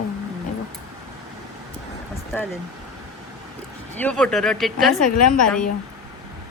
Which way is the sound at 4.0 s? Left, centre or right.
Centre.